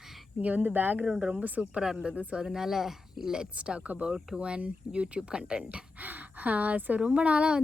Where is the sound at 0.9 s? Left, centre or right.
Centre.